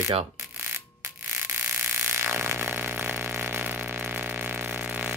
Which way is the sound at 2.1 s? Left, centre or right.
Right.